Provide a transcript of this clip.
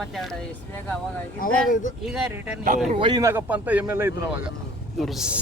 22 ಇಸ್ವಿಯಾಗ ಅವಾಗ ಆಗಿದ್ದ, ಈಗ ರಿಟರ್ನ್. ಡಾಕ್ಟರ್ ವೈ ನಾಗಪ್ಪ ಅಂತ MLA ಇದ್ರು ಅವಾಗ.